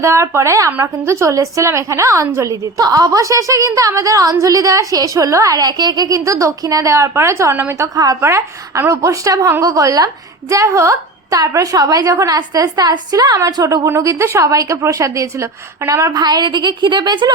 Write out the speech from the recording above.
দেওয়ার পরে আমরা কিন্তু চলে এসেছিলাম এখানে অঞ্জলি দিতে। তো অবশেষে কিন্তু আমাদের অঞ্জলি দেওয়া শেষ হলো। আর একে একে কিন্তু দক্ষিণা দেওয়ার পরে চরণামৃত খাওয়ার পরে আমরা উপোসটা ভঙ্গ করলাম। যাই হোক, তারপরে সবাই যখন আস্তে আস্তে আসছিল, আমার ছোট বোনও কিন্তু সবাইকে প্রসাদ দিয়েছিল, কারণ আমার ভাইয়ের এদিকে খিদে পেয়েছিল।